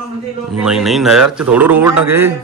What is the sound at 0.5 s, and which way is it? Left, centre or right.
A man's voice, centre.